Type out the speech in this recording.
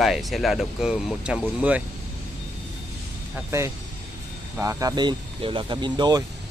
Sẽ là động cơ 140 HP và cabin đều là cabin đôi.